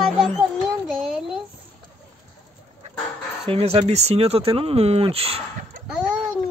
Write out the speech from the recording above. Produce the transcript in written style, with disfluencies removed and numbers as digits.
Fazer a caminha deles. Fêmeas abissínia eu tô tendo um monte.